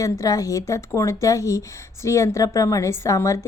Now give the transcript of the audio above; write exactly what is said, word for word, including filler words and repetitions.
यंत्र आहे, त्यात कोणत्याही श्रीयंत्राप्रमाणे सामर्थ्य.